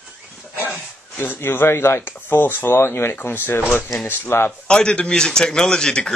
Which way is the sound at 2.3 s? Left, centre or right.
Left.